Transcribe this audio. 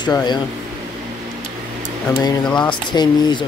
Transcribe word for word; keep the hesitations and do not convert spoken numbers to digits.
Australia. I mean, in the last ten years, I've